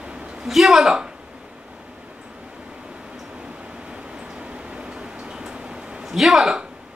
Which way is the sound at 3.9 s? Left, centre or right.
Centre.